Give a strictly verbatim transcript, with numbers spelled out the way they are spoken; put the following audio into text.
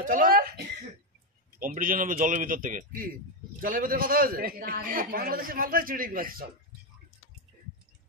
চলো। কম্পিটিশন হবে জলের ভিতর থেকে। কি জলের ভেতরে কথা হয়েছে? বাংলাদেশে মালটাই চিড়ে গেছে সব।